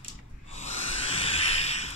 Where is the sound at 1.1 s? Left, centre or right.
Centre.